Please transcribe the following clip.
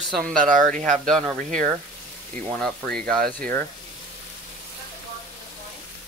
Some that I already have done over here. Eat one up for you guys here.